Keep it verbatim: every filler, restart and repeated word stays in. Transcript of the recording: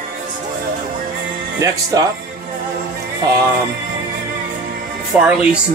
Next up, um, Farley's.